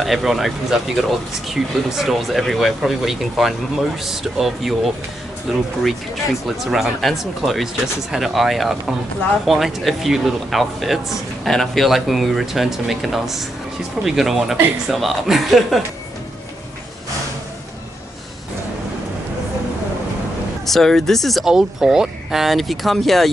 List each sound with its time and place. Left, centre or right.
0.0 s speech: centre
20.6 s speech: centre